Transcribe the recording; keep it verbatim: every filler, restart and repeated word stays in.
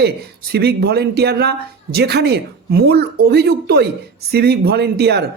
Civic ভলেন্টিয়াররা, যেখানে মূল অভিযুক্তই সিভিক ভলেন্টিয়ার।